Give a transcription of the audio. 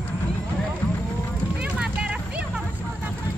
Filma, Vera, filma, vou te mandar pra